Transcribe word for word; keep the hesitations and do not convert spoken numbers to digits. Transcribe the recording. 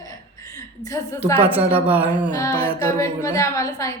जसं सांगितलं. तुपाचा डबा हं, पायात कमेंट मध्ये आम्हाला सांगितलं.